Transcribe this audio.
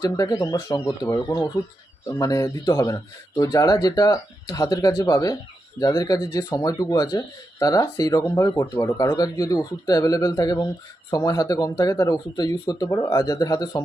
সিস্টেমটাকে তোমরা স্ট্রং করতে পারবে, কোনো ওষুধ মানে দিতে হবে না। তো যারা যেটা হাতের কাছে পাবে, যাদের কাছে যে সময়টুকু আছে তারা সেই রকমভাবে করতে পারো। কারো কাছে যদি ওষুধটা অ্যাভেলেবেল থাকে এবং সময় হাতে কম থাকে, তারা ওষুধটা ইউজ করতে পারো। আর যাদের হাতে সময়